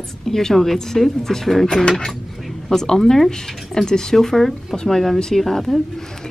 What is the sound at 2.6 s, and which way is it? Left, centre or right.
Speech, centre.